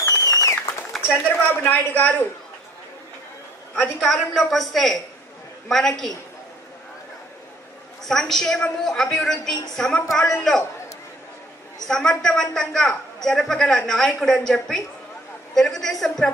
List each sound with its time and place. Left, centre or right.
0.0 s a sound: left
1.2 s speech: left
3.8 s a woman's voice: centre
8.0 s a woman's voice: centre
11.9 s a woman's voice: centre